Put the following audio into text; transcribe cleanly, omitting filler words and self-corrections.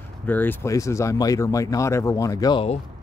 Various places I might or might not ever want to go.